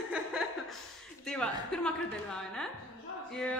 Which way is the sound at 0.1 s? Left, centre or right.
Centre.